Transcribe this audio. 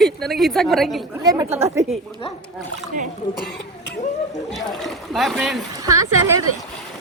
ನನಗೆ ಈಜಾಕ್ ಬರಂಗಿಲ್ಲ. ಇಲ್ಲೇ ಮೆಟ್ಲದತಿ. Bye friends. ಹಾ ಸರ್, ಹೇಳ್ರಿ.